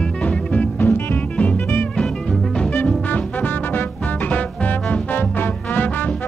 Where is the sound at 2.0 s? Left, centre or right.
Centre.